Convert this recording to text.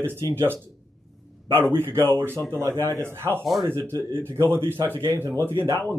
This team just about a week ago or something like that. Yeah. Just how hard is it to go with these types of games? And once again, that one.